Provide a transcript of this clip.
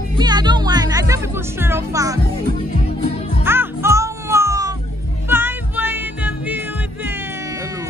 Me, I don't whine. I tell people straight up facts. Ah, oh, wow. Fine boy in the building. Hello.